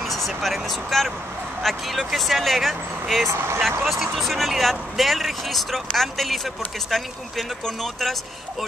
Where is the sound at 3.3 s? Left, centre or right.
Right.